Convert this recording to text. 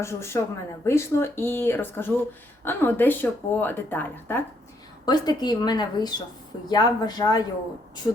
Що в мене вийшло, і розкажу, ну, дещо по деталях. Так? Ось такий в мене вийшов, я вважаю, чудовий.